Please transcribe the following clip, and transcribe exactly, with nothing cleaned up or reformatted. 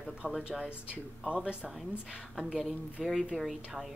I've apologized to all the signs. I'm getting very, very tired.